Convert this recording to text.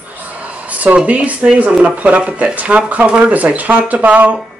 So these things I'm going to put up at that top cupboard as I talked about.